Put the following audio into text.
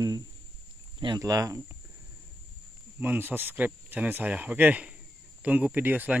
Yang telah mensubscribe channel saya. Oke, tunggu video selanjutnya.